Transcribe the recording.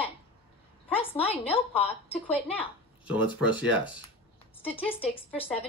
Press my NoPaw to quit now. So let's press yes. Statistics for 7.